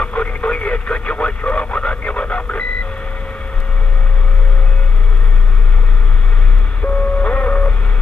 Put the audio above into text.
Colibri, est-ce que tu me reçois, mon ami, mon humble?